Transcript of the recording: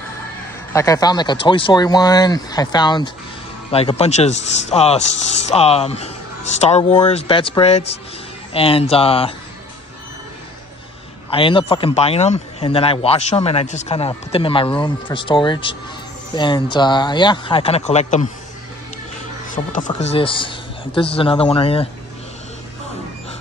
Like I found like a Toy Story one. I found like a bunch of Star Wars bedspreads, and I end up fucking buying them, and then I wash them, and I just kind of put them in my room for storage. And yeah, I kind of collect them. So what the fuck is this? This is another one right here.